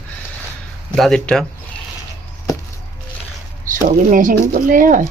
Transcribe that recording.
দাদিরটা। সবই মেশিন করলে হয়।